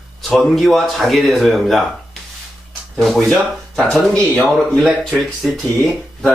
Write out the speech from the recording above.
전기와 자기에 대해서 배웁니다. 지금 보이죠? 자, 전기 영어로 electricity. 그